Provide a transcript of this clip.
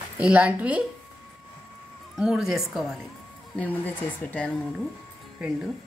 ఇలాంటివి 3 చేసుకోవాలి. నేను ముందే చేసి పెట్టాను 3, 2.